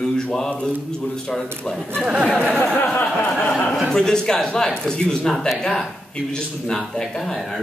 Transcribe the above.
Bourgeois Blues would have started to play. For this guy's life, because he was not that guy. He just was not that guy. And I